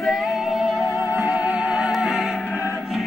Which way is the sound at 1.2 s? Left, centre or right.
Centre.